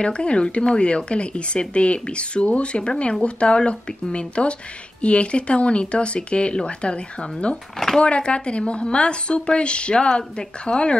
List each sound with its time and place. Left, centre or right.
0.0 s a woman's voice: left